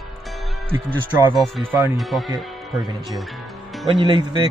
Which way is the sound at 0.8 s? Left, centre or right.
Centre.